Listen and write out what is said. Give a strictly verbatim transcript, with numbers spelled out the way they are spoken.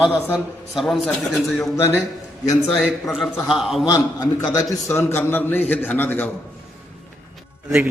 असेल, सर्वांसाठी त्यांचं योगदान आहे. यांचा एक प्रकारचा हा अवमान आम्ही कदाचित सहन करणार नाही, हे ध्यानात घ्यावं.